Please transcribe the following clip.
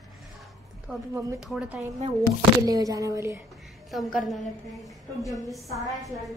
तो अभी मम्मी थोड़े टाइम में वॉक के लिए जाने वाली है, तो हम करने वाले प्रैंक। रुक जाओ, मुझे सारा।